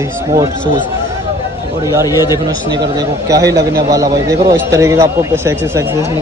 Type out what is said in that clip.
Sport shoes. और यार ये देखो ना स्नीकर देखो क्या ही लगने वाला भाई, देख रहे हो इस तरीके का आपको सेक्सी सेक्सी।